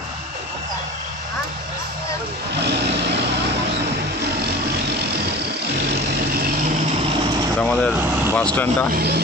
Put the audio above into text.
এটা আমাদের বাস স্ট্যান্ডটা।